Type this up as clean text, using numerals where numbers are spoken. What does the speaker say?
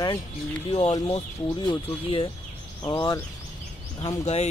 Friends video almost पूरी हो चुकी है और हम गए।